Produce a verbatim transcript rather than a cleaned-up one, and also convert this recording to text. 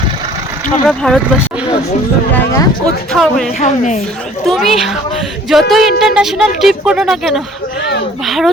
আমরা ভারতবাসী। সুন্দর জায়গা কোথাও নেই। কোথাও নেই। তুমি যতই ইন্টারন্যাশনাল ট্রিপ করো না কেন, ভারত।